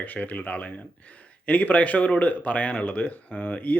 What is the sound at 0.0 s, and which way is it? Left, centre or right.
Speech, left.